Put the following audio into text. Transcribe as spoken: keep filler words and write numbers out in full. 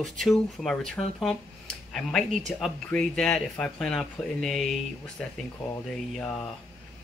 Two for my return pump. I might need to upgrade that if I plan on putting a, what's that thing called? A uh,